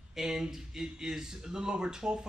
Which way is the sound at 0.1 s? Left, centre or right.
Centre.